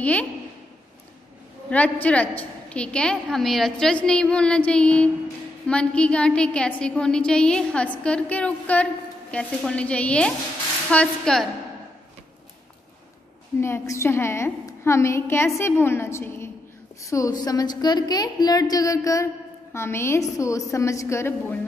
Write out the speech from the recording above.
रच रच, ठीक है, हमें रच रच नहीं बोलना चाहिए। मन की गांठें कैसे खोलनी चाहिए? हंस कर के रोक कर। कैसे खोलनी चाहिए? हंस कर। नेक्स्ट है, हमें कैसे बोलना चाहिए? सोच समझ कर के लड़ झगड़ कर। हमें सोच समझ कर बोलना।